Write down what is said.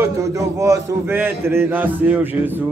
Fruto do vosso ventre nasceu Jesus.